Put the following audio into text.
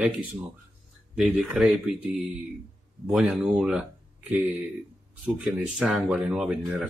Vecchi sono dei decrepiti, buoni a nulla, che succhiano il sangue alle nuove generazioni.